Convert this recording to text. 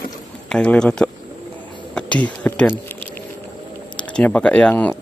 Kayak rada gede gedean. Jadinya pakai yang.